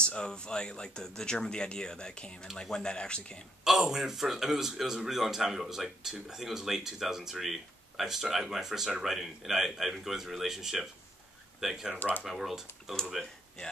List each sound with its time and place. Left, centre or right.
0.0 s speech: centre
3.6 s speech: centre